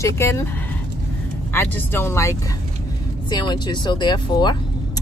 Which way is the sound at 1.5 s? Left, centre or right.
Centre.